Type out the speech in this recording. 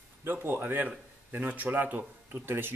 Dopo aver denocciolato tutte le